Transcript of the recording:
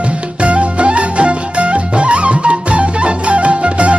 (no speech)